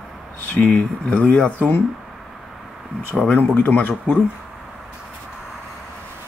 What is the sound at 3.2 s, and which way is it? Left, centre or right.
Speech, left.